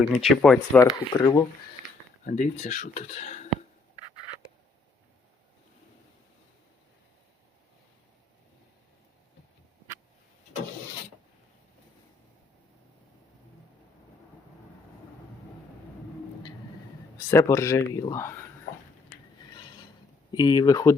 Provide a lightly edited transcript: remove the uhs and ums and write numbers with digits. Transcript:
Не чіпать зверху крило. А дивіться, що тут. Все поржавіло. І виходить.